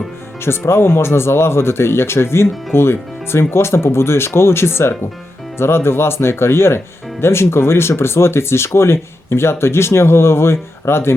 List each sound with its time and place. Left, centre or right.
0.4 s speech: left